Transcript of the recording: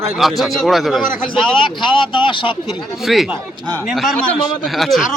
আচ্ছা আচ্ছা, ওরাই ধরে আসবে। খাওয়া খাওয়া দাওয়া সব free. Free? Member মানুষ। আচ্ছা। আরো।